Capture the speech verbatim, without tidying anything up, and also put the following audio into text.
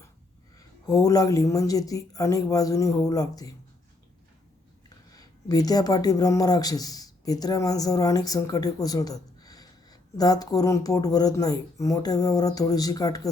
होऊ लागली म्हणजे ती अनेक बाजूंनी होऊ लागते. भित्यापाठी ब्रह्मराक्षस. भित्र्या माणसावर अनेक संकटे कोसळतात. दात कोरून पोट भरत नाही. मोठ्या व्यवहारात थोडीशी काटकसर.